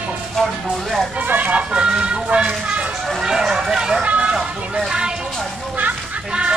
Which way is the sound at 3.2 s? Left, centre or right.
Centre.